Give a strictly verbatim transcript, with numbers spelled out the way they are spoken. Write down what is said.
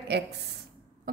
X.